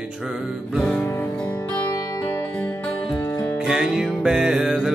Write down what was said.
True blue. Can you bear the